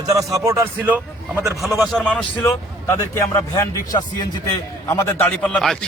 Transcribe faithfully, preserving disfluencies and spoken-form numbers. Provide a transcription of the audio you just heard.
যারা সাপোর্টার ছিল, আমাদের ভালোবাসার মানুষ ছিল, তাদেরকে আমরা ভ্যান, রিক্সা, সিএনজিতে আমাদের দাঁড়িপাল্লা।